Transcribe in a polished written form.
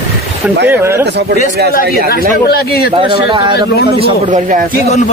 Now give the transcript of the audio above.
अनि त्यही भएर देशको लागि, राष्ट्रको लागि बाहिरबाट आएर पनि कति सपोर्ट गरिरहेको छ। के गर्नु।